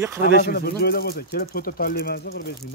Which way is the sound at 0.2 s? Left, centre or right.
Left.